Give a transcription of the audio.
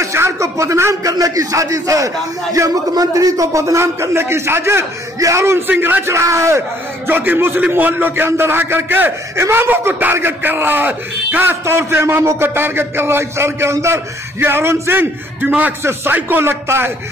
शहर को बदनाम करने की साजिश है, ये मुख्यमंत्री को बदनाम करने की साजिश ये अरुण सिंह रच रहा है, जो कि मुस्लिम मोहल्लों के अंदर आकर के इमामों को टारगेट कर रहा है, खास तौर से इमामों को टारगेट कर रहा है शहर के अंदर। ये अरुण सिंह दिमाग से साइको लगता है।